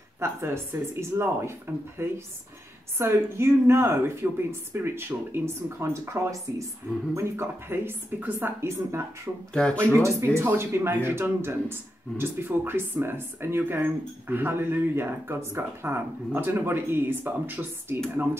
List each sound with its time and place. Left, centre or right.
0.2 s speech: right
7.2 s speech: right
9.5 s speech: centre
10.0 s speech: right